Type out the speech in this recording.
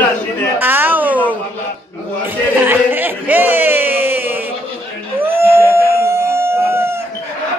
Ao. Hey.